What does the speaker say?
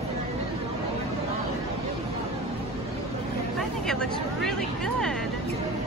I think it looks really good.